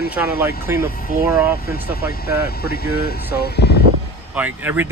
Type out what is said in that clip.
Trying to like clean the floor off and stuff like that pretty good. So like everything.